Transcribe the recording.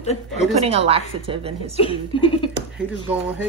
We're putting a laxative in his food. Haters gonna hate.